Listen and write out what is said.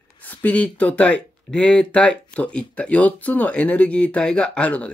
スピリット体、霊体といった4つのエネルギー体があるのです。